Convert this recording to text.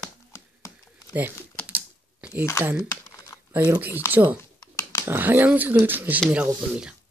네, 일단 막 이렇게 있죠? 하얀색을 중심이라고 봅니다.